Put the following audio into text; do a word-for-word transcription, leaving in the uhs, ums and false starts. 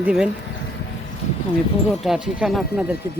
দিবেন। আমি পুরোটা ঠিকানা আপনাদেরকে।